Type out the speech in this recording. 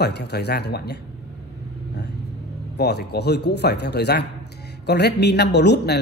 Phẩy theo thời gian các bạn nhé. Đấy. Vỏ thì có hơi cũ phẩy theo thời gian. Con Redmi 5 Plus này.